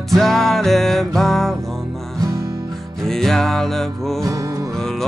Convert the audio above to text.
တၢ်ဒဲးဘးလီၤမၢ် ယၤလၢဖိအလီ